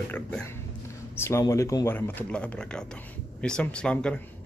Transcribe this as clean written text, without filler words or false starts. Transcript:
कर दें। अस्सलाम वालेकुम वरहमतुल्लाहि वबरकातुहू। मीसम सलाम करें।